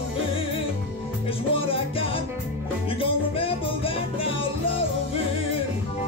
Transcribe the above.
Is what I got. You gonna remember that now, loving.